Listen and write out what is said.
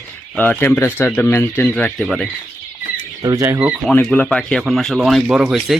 টেম্পারেচারটা মেনটেন রাখতে পারে। তবে যাই হোক, অনেকগুলো পাখি এখন মাশাআল্লাহ অনেক বড় হয়েছে।